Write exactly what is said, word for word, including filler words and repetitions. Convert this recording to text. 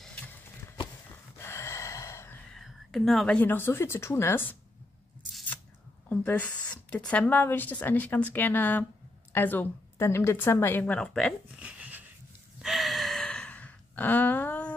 Genau, weil hier noch so viel zu tun ist. Und bis Dezember würde ich das eigentlich ganz gerne, also dann im Dezember irgendwann auch beenden. Äh,